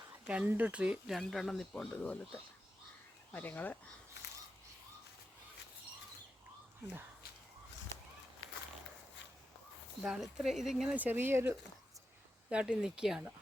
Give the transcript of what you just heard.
രണ്ട് ട്രീ, രണ്ടെണ്ണം നിൽപ്പുണ്ട് ഇതുപോലത്തെ മരങ്ങൾ. ഇതാണ് ഇത്ര. ഇതിങ്ങനെ ചെറിയൊരു ഇതായിട്ട് നിൽക്കുകയാണ്.